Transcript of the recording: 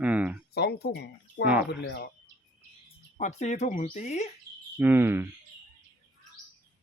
2 ทุ่มกว่า เนาะ พุ้นแล้ว ฮอด 4 ทุ่มพุ้นติ